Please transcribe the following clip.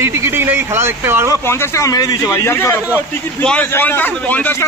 এই টিকিটেই নাকি খেলা দেখতে পারবো। 50 টাকা মেরে দিয়েছে ভাই, 50 টাকা।